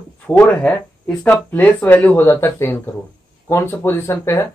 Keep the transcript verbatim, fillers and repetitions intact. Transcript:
Four है इसका place value हो जाता है टेन करोड़। कौन से पोजीशन पे है?